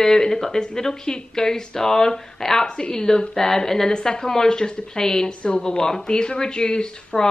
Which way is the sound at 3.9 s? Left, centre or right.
Left.